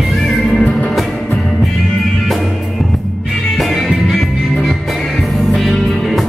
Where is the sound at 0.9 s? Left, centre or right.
Centre.